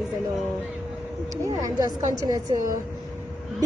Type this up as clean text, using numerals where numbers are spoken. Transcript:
You know, yeah, and just continue to.